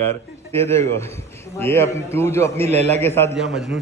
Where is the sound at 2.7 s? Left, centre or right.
Right.